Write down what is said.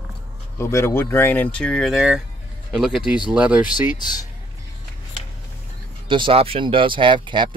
A little bit of wood grain interior there. And look at these leather seats. This option does have captive.